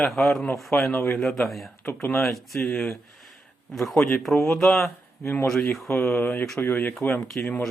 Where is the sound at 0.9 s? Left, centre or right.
Left.